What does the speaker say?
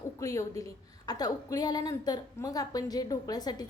उकळी येऊ दिली. आता उकळी आल्यानंतर मग आपण जे ढोकळ्यासाठी.